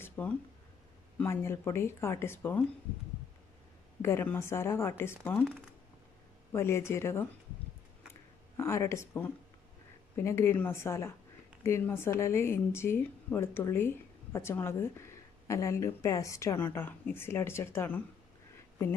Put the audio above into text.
Spoon മഞ്ഞൾപ്പൊടി, 1/4 teaspoon garam masala, 1/4 teaspoon വലിയ ജീരകം, 1/2 ടീസ്പൂൺ. പിന്നെ ഗ്രീൻ മസാല. ഗ്രീൻ മസാലയിൽ ഇഞ്ചി, വെളുത്തുള്ളി, പച്ചമുളക് എല്ലാം പേസ്റ്റാണ് കേട്ടോ, മിക്സിയിൽ അടിച്ചെടുത്താണ്. പിന്നെ